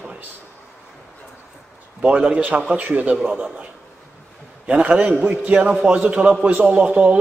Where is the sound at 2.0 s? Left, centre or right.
Right.